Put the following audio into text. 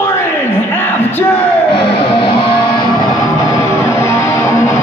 Morning After.